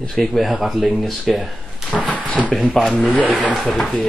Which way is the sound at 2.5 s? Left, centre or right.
Centre.